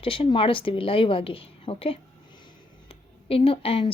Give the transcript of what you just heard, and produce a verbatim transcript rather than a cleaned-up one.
ಮಾಡಿಸ್ತೀವಿ ಲೈವ್ ಆಗಿ. ಓಕೆ, ಇನ್ನು.